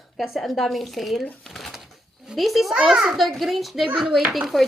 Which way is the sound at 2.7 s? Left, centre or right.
Centre.